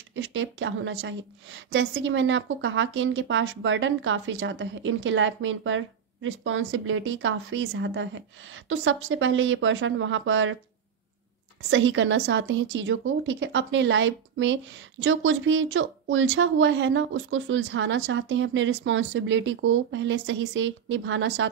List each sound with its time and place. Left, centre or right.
0.1 s a woman's voice: right
11.7 s a woman's voice: right